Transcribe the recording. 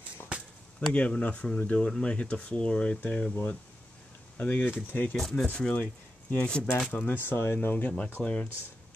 I think I have enough room to do it. It might hit the floor right there, but I think I can take it and just really yank it back on this side and I'll get my clearance.